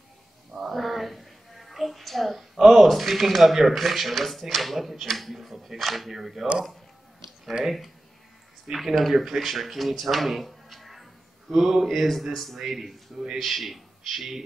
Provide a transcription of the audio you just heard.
My picture. Oh, speaking of your picture, let's take a look at your beautiful picture. Here we go. Okay. Speaking of your picture, can you tell me, who is this lady? Who is she? She